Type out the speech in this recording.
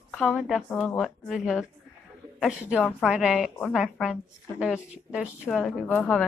Comment down below what videos I should do on Friday with my friends, because there's two other people coming.